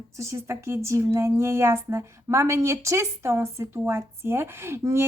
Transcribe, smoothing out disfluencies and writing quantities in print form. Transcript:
Coś jest takie dziwne, niejasne. Mamy nieczystą sytuację,